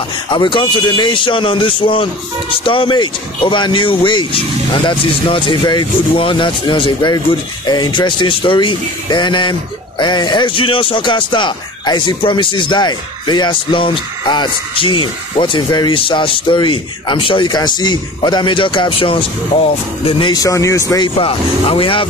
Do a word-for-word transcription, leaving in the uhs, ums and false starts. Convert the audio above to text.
And we come to the Nation on this one. Stalemate over new wage. And that is not a very good one. That is a very good, uh, interesting story. Then um, uh, ex-junior soccer star Isaac Promises die. Player slumps at gym. What a very sad story. I'm sure you can see other major captions of the Nation newspaper. And we have